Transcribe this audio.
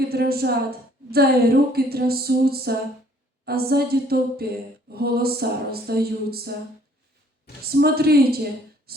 Дрожат, да и руки трясутся, а сзади толпе голоса раздаются. Смотрите,